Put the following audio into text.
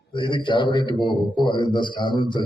ಇದು ಕ್ಯಾಬಿನೆಟ್ಗೆ ಹೋಗ್ಬೇಕು, ಅದರಿಂದ ಕಾನೂನು.